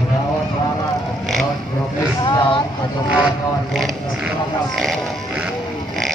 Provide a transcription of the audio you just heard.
Kawan non profesional atau kawan-kawan komunitas.